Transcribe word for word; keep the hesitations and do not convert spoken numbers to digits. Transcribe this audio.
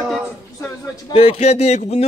T'as écrit un dernier coup pour nous.